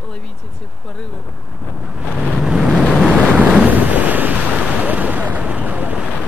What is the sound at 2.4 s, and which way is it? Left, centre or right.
Vehicle, centre.